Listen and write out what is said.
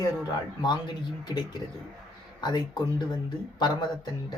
அருளால் மாங்கனியும் கிடைக்கிறது. அதை கொண்டு வந்து பரமதத்தன்.